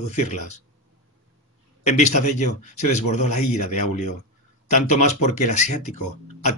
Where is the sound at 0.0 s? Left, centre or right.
Centre.